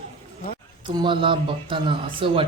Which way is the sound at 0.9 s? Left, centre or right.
Centre.